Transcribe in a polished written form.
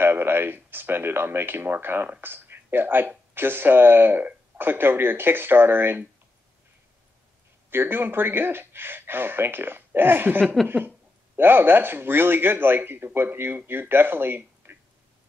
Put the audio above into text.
Have it, I spend it on making more comics. Yeah, I just clicked over to your Kickstarter and you're doing pretty good. Oh, thank you. Yeah. No, that's really good. Like what you definitely.